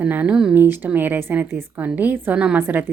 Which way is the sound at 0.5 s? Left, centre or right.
Right.